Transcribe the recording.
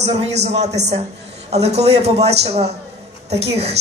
Зорганізуватися. Але коли я побачила таких